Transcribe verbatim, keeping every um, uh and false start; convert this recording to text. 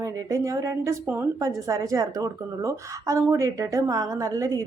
വേണ്ടിയിട്ട് ഞാൻ രണ്ട് സ്പൂൺ പഞ്ചസാര ചേർത്ത് കൊടുക്കുന്നുള്ളൂ. അതും കൂടി ഇട്ടിട്ട് മാങ്ങ നല്ല രീതിയിൽ.